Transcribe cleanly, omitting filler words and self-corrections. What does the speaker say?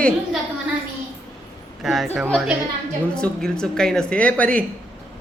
भुलून जातो म्हणा आम्ही. चूक काय कमाल आहे. होते म्हणा आमच्याकडून. भूलचूक गिलचूक काही नसते. ए परी.